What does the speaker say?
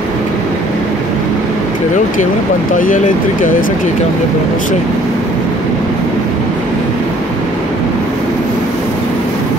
Creo que es una pantalla eléctrica esa que cambia, pero no sé.